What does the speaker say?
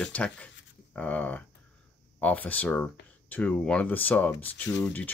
A tech officer to one of the subs to